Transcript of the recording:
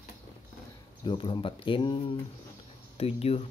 24 in 7.